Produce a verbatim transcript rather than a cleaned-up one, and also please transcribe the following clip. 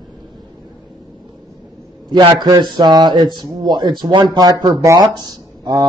Yeah, Chris, uh, it's, it's one pack per box. Uh,